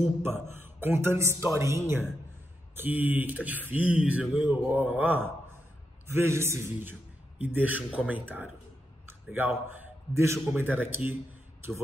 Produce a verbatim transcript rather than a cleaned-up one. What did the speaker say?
Contando historinha que, que tá difícil, blá, blá, blá, veja esse vídeo e deixa um comentário. Legal? Deixa um comentário aqui que eu vou